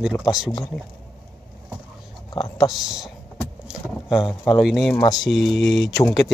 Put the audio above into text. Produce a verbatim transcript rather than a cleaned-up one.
Dilepas juga nih ke atas. Nah, kalau ini masih jungkit.